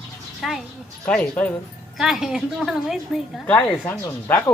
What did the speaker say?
काय? काय आहे, काय बरं? काय आहे? तुम्हाला माहित नाही का? काय आहे सांग ना, दाखव.